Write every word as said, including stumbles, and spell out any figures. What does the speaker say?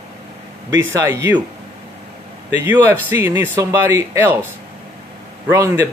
Beside you. The U F C needs somebody else running the